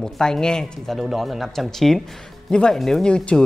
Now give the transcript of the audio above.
Một tai nghe trị giá đâu đó là 590. Như vậy nếu như trừ